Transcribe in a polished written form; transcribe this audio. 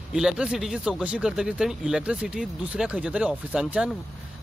इलेक्ट्रिसिटीची चवकशी करतकीर तेणी इलेक्ट्रिसिटी दुसऱ्या खंयच्या तरी ऑफिसांच्यान.